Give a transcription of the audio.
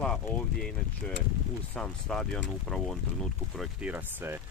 Ovdje inače uz sam stadion upravo u ovom trenutku projektira se.